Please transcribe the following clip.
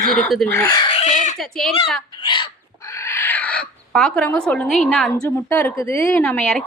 இருக்குது இன்னும். சரிச்சா சரிக்கா. பார்க்குறவங்க சொல்லுங்க, இன்னும் 5 முட்டை இருக்குது. நம்ம இறக்கி.